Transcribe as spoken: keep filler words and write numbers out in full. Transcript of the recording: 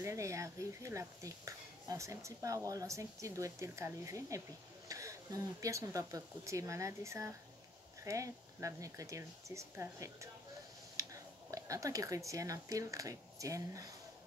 Lè lè a rive, l ap nik on senp ti pawòl, on senp ti dwèt l ka leve, epi nou pyès moun pa p koute maladi sa fè, l ap nik rete l disparèt. Wè, antanke kretyèn, anpil kretyèn.